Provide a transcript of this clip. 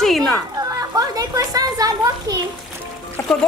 Tina? Eu acordei com essas águas aqui. Acordou?